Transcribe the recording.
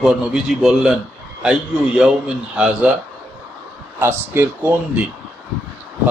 পর নবীজি বললেন, আইয়ু ইয়াউমিন হাজা, আজকের কোন দিন?